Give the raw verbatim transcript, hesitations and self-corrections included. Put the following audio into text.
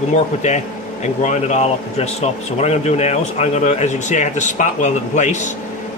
Can work with that and grind it all up and dress it up. So what I'm gonna do now is I'm gonna, as you can see, I had to spot weld it in place.